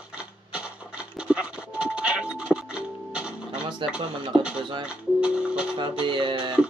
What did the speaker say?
Ramasse la pomme, on aura besoin pour faire des.